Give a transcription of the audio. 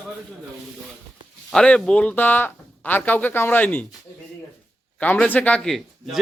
আরে বোলতা আর কাউকে কামড়ায়নি, কামড়েছে কাকে?